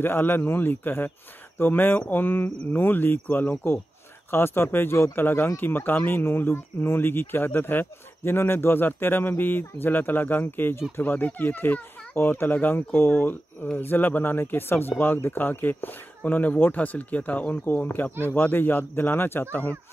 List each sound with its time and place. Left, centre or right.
0.0 s speech: left